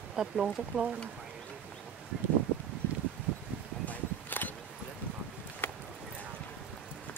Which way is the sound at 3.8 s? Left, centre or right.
Left.